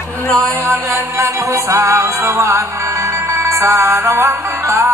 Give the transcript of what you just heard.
ນ້ອຍອ່ອນແອນແມ່ນຜູ້ສາວສະຫວັນ ສາລະວັນຕາ